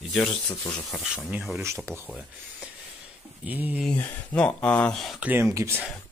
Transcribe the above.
И держится тоже хорошо. Не говорю, что плохое. И, ну, а клеем гипс.